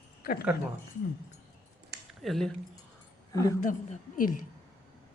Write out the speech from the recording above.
Cut. Cut ಮಾಡು. ಎಲ್ಲಿ? ದಮ್ ದಮ್ ಇಲ್ಲಿ.